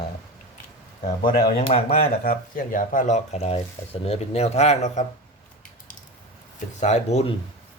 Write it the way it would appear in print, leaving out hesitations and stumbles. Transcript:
ก็บ่ได้เอาหยังมากมายนะครับเสี่ยงยาผ้าเลาะก็ได้ก็เสนอเป็นแนวทางเนาะครับ เป็นสายบุญ